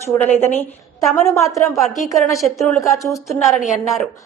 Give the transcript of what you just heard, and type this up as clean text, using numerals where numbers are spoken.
చూడలేదని, తమను మాత్రం వర్గీకరణ శత్రువులుగా చూస్తున్నారని అన్నారు.